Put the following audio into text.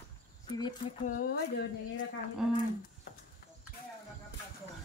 ชีวิตไม่เคยเดินอย่างนี้นะคะ